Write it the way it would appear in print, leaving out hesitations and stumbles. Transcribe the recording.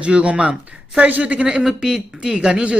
15万、最終的な MPT が20。